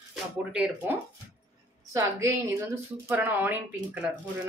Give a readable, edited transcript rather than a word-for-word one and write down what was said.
நம்ம போட்டுகிட்டே இருப்போம். ஸோ அகெயின் இது வந்து சூப்பரான onion pink colour, ஒரு